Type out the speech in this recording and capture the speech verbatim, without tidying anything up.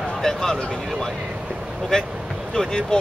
掟翻去裏邊呢啲位，OK，因為呢啲波。